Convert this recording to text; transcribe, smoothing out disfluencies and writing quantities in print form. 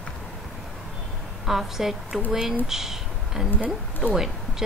Offset 2 inch and then 2 inch.